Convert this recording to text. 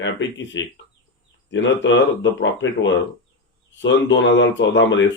त्यापैकीच एक. तिनं तर द प्रॉफेटवर सन 2014मध्ये.